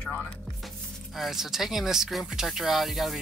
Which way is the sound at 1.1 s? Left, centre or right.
Centre.